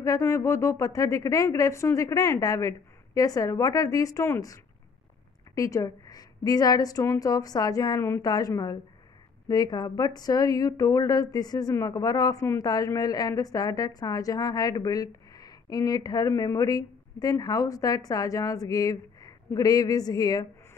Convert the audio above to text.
क्या तुम्हें वो दो पत्थर दिख रहे हैं, ग्रेवस्टोन दिख रहे हैं? David, yes sir. What are these stones? Teacher, these are stones of Shahjahan and Mumtaz Mahal. Rekha, but sir, you told us this is Maqbara of Mumtaz Mahal and said that Shahjahan had built in it her memory. Then house that Shahjahan's grave is here.